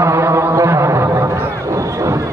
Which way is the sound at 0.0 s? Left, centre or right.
Right.